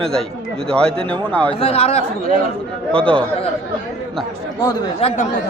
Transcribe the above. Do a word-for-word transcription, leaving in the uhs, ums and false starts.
যাই, যদি হয়তো নেবো, না হয়তো না। আরো একশো। কত? না। কত দেবেন একদম?